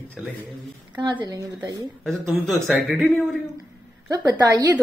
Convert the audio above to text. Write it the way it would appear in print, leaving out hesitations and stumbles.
चलेंगे। कहाँ चलेंगे बताइए? अच्छा तुम तो एक्साइटेड ही नहीं हो रही हो। तो बताइए।